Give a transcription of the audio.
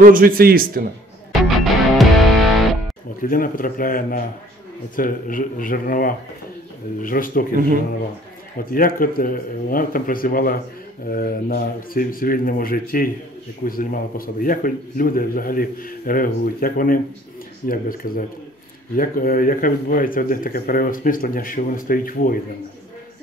Народжується істина. От людина потрапляє на оце жернова, жорстокі жернова. От як от вона там працювала на цивільному житті, якусь займала посаду. Як от люди взагалі реагують, як вони, як би сказати, яке відбувається одне таке переосмислення, що вони стають воїнами?